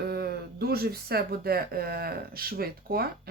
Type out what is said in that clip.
Дуже все буде швидко.